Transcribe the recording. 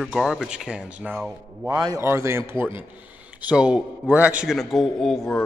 Garbage cans. Now, why are they important? So we're actually going to go over